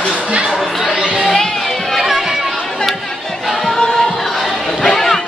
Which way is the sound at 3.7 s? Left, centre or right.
Centre.